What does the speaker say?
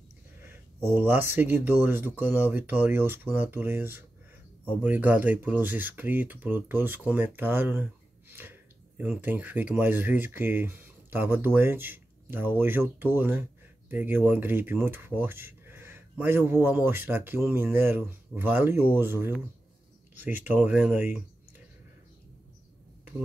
Olá, seguidores do canal Vitorioso por Natureza. Obrigado aí pelos inscritos, por todos os comentários, né? Eu não tenho feito mais vídeo que tava doente. Da hoje eu tô, né? Peguei uma gripe muito forte. Mas eu vou mostrar aqui um minério valioso, viu? Vocês estão vendo aí.